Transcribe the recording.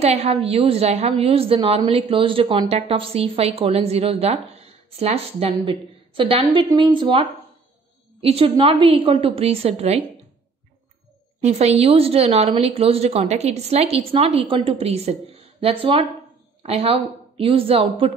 I have used the normally closed contact of C5 colon 0 dot slash done bit. So done bit means what? It should not be equal to preset, right? If I used a normally closed contact, it's like it's not equal to preset. That's what I have used the output.